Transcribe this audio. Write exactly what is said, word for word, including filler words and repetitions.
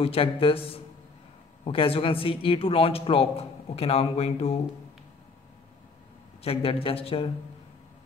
Check this. Okay, as you can see, E to launch clock. Okay, now I'm going to check that gesture.